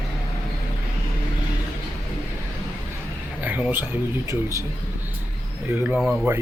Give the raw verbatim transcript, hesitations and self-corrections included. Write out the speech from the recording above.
এখনও সাজুগুজু চলছে। এগুলো আমার ওয়াইফ।